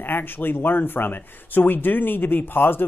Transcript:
Actually learn from it. So we do need to be positive.